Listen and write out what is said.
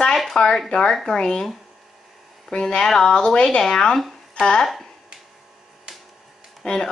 Side part dark green. Bring that all the way down, up, and